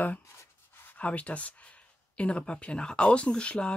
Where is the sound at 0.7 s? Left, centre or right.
Left.